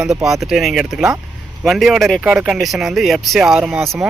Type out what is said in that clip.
வந்து பார்த்துட்டு நீங்கள் எடுத்துக்கலாம். வண்டியோட ரெக்கார்டு கண்டிஷன் வந்து FC 6 மாதமும்.